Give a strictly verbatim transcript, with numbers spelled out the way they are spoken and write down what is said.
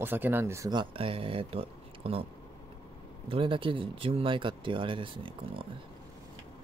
お酒なんですが、えーと、この、どれだけ純米かっていうあれですね、この、